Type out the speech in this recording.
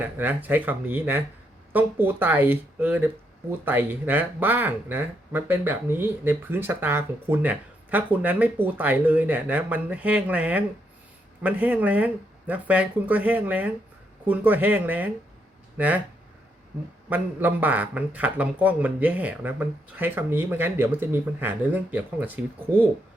นะใช้คำนี้นะ ต้องปูไตเดี๋ยวปูไตนะบ้างนะมันเป็นแบบนี้ในพื้นชะตาของคุณเนี่ยถ้าคุณนั้นไม่ปูไตเลยเนี่ยนะมันแห้งแล้ง มันแห้งแล้งนะแฟนคุณก็แห้งแล้ง คุณก็แห้งแล้ง นะ มันลำบากมันขัดลำกล้องมันแย่นะมันใช้คำนี้ไม่งั้นเดี๋ยวมันจะมีปัญหาในเรื่องเกี่ยวข้องกับชีวิตคู่